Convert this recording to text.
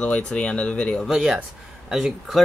The way to the end of the video. But yes, as you clearly